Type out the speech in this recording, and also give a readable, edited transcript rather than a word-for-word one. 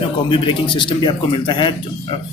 Combi braking system भी आपको मिलता है।